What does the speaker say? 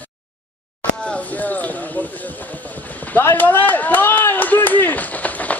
Daj, Wale! Daj, drugi!